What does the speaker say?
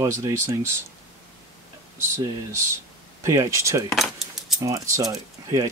Size of these things. It says PH2. Alright, so PH